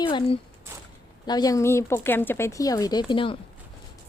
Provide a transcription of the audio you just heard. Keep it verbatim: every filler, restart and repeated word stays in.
วัน เรายังมีโปรแกรมจะไปเที่ยวอีกด้วยพี่น้อง